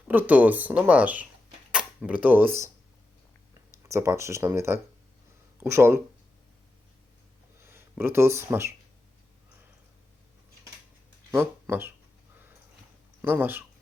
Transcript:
Brutus, no masz. Brutus. Co patrzysz na mnie tak? Uszol. Brutus, masz. No, masz. No masz.